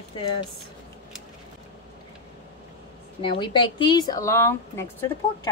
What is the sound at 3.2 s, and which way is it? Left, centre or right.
A woman's voice, centre.